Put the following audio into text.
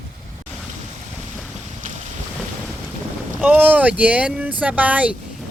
โอ้ เย็นสบาย